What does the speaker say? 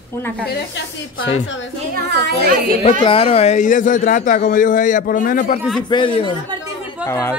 Una cara. Pero es que así pasa, a veces uno se puede. Pues claro, y de eso se trata, como dijo ella, por lo menos participé, dijo. Participó. Cabal.